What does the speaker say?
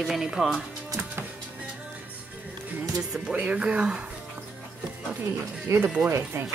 Any paw. Is this the boy or girl? What are you? You're the boy, I think.